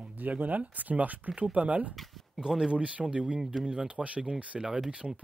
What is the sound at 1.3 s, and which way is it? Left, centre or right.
Speech, right.